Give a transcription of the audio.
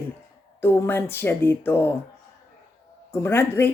2 months siya dito. Gumraduate.